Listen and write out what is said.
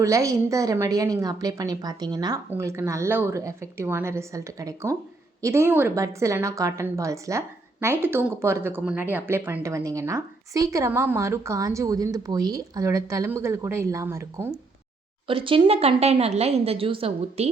இந்த ரெமடியை நீங்கள் அப்ளை பண்ணி பார்த்தீங்கன்னா உங்களுக்கு நல்ல ஒரு எஃபெக்டிவான ரிசல்ட் கிடைக்கும். இதையும் ஒரு பட்ஸ் இல்லைனா காட்டன் பால்ஸில் நைட்டு தூங்க போகிறதுக்கு முன்னாடி அப்ளை பண்ணிட்டு வந்தீங்கன்னா சீக்கிரமாக மரு காஞ்சி உதிர்ந்து போய் அதோட தழும்புகள் கூட இல்லாமல் இருக்கும். ஒரு சின்ன கண்டெய்னரில் இந்த ஜூஸை ஊற்றி